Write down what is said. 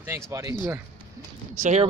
Thanks, buddy. Yeah. So here.